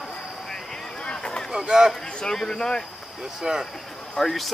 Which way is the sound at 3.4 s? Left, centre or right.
Centre.